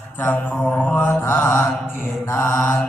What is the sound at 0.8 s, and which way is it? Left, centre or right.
Mantra, centre.